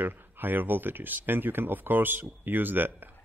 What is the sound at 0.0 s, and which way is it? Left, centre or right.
Speech, right.